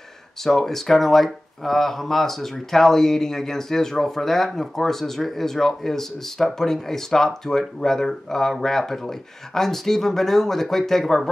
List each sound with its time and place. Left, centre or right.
0.4 s speech: centre